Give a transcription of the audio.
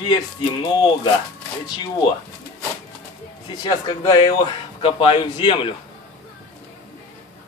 Отверстий много. Для чего? Сейчас, когда я его вкопаю в землю,